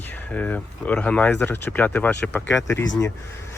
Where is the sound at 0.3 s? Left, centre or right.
Centre.